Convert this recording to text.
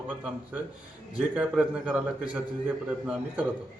आमचे जे काय प्रयत्न करायला लागते शर्थीचे प्रयत्न आम्ही करत आहोत.